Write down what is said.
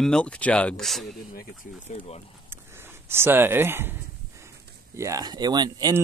Milk jugs. I didn't make it through the third one. So, yeah, it went in.